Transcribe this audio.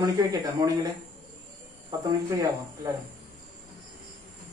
മണിക്ക് വെക്കട്ടെ? മോർണിംഗിൽ 10 മണിക്ക് ഫ്രീ ആവാം എല്ലാവരും.